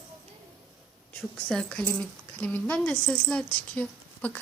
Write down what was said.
Çok güzel kalemin. Kaleminden de sesler çıkıyor. Bak.